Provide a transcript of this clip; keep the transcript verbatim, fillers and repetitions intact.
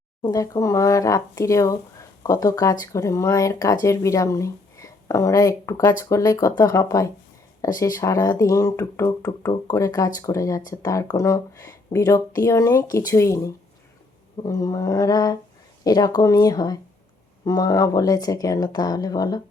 দেখো মা রাত্রিরেও কত কাজ করে, মায়ের কাজের বিরাম নেই। আমরা একটু কাজ করলেই কত হাঁপাই, আর সে সারাদিন টুকটুক টুকটুক করে কাজ করে যাচ্ছে, তার কোনো বিরক্তিও নেই, কিছুই নেই। মারা এরকমই হয়। মা বলেছে কেন তাহলে বলো?